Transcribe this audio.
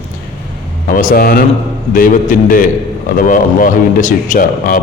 അവസാനം ദൈവത്തിന്റെ അഥവാ അള്ളാഹുവിന്റെ ശിക്ഷ ആ